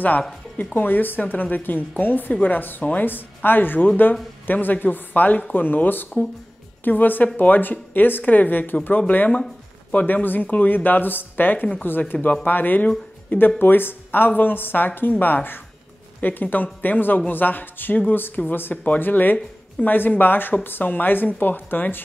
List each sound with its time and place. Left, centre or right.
0.7 s a woman's voice: left
9.3 s a sound: centre
9.9 s a woman's voice: left